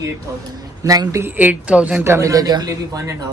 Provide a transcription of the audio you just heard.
98,000 का मिलेगा।